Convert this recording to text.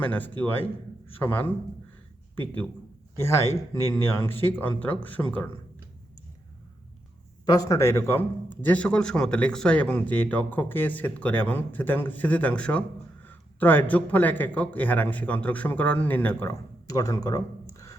Minus QI সমান PQ, ইহাই নির্ণেয় আংশিক অন্তরক সমীকরণ। প্রশ্নটা এরকম, যে সকল সমতল XY এবং জেড অক্ষকে ছেদ করে এবং ছেদিতাংশ ত্রয়ের যোগফল এক একক, ইহার আংশিক অন্তরক সমীকরণ নির্ণয় করো, গঠন করো।